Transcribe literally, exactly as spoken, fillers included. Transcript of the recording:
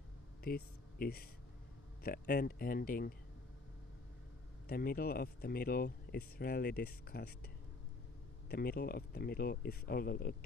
This is the end ending. The middle of the middle is rarely discussed. The middle of the middle is overlooked.